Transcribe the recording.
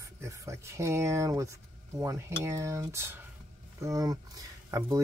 If I can with one hand. Boom. I believe.